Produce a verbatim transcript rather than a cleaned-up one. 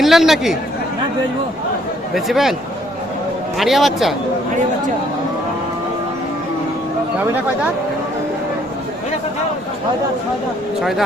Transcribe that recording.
কিনলেন নাকি? না, বেচবো। বেচিবেন? আড়িয়া বাচ্চা? আড়িয়া বাচ্চা। যাবে না? কয় দাঁত? ছয় দাঁত। ছয় দাঁত।